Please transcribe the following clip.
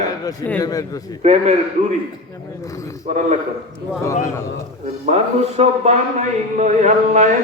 প্রেমের ডুরি করার লাগবে। মানুষ বানাইল আল্লাহ।